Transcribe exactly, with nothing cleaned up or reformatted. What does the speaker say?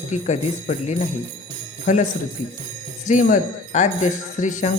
कधीच पडली नाही. फलश्रुती. श्रीमद आद्य श्री.